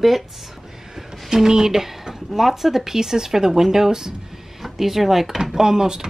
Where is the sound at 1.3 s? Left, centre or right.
Centre.